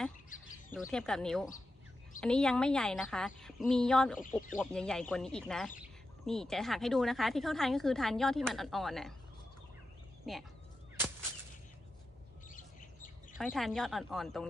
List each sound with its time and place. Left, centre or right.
0.7 s speech: centre
10.3 s speech: centre
12.4 s chirp: left
13.4 s speech: centre